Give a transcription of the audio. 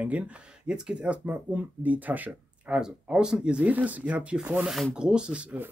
Eingehen. Jetzt geht es erstmal um die Tasche. Also außen, ihr seht es, ihr habt hier vorne ein großes